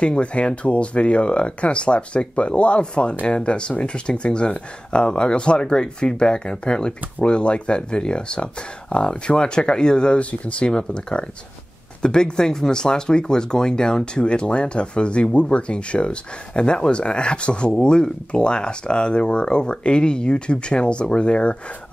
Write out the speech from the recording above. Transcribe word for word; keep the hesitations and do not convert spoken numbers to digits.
With hand tools video, uh, kind of slapstick, but a lot of fun and uh, some interesting things in it. Um, I got a lot of great feedback, and apparently people really like that video. So uh, if you want to check out either of those, you can see them up in the cards. The big thing from this last week was going down to Atlanta for the woodworking shows, and that was an absolute blast. Uh, there were over eighty YouTube channels that were there.